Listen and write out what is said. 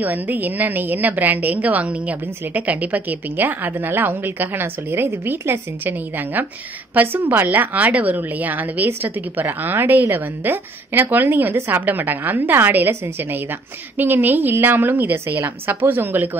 வந்து என்ன நெய், என்ன பிராண்ட், எங்கே வாங்குனீங்க அப்படின்னு சொல்லிட்டு கண்டிப்பாக கேட்பீங்க. அதனால அவங்களுக்காக நான் சொல்லிடுறேன். இது வீட்டில் செஞ்ச நெய் தாங்க. பசும்பாலில் ஆடை வரும் இல்லையா, அந்த வேஸ்ட்டை தூக்கி போடுற ஆடையில் வந்து, ஏன்னா குழந்தைங்க வந்து சாப்பிட மாட்டாங்க, அந்த ஆடையில் செஞ்ச நெய் தான். நீங்கள் நெய் இல்லாமலும் இதை செய்யலாம். சப்போஸ் உங்களுக்கு